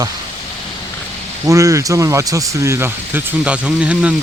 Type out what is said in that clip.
오늘 일정을 마쳤습니다. 대충 다 정리했는데.